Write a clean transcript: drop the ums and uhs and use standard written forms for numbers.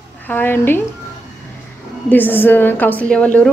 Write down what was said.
Hi అండి, this is Kausalya Valluru.